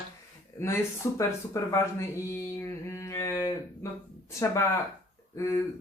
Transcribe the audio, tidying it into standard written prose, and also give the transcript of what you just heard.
No jest super, super ważny i no, trzeba.